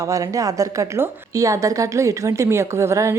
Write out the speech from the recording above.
కావాలండి. ఆధార్ కార్డులో, ఈ ఆధార్ కార్డులో ఎటువంటి మీ యొక్క వివరాలు.